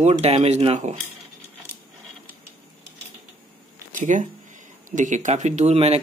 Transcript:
वो डैमेज ना हो। ठीक है, देखिए काफ़ी दूर मैंने।